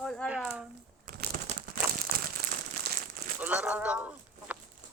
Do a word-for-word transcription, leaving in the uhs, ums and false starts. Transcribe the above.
All around. All around ako.